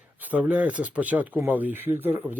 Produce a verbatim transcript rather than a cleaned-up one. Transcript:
Вставляється спочатку малий фільтр в.